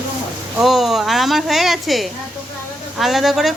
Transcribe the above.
ও, আর আমার হয়ে গেছে, আলাদা করে।